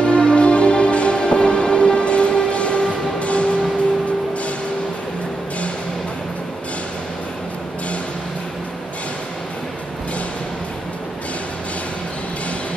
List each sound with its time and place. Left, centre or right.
0.0 s music: left